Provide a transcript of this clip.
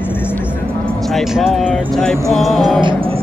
Type R, Type R.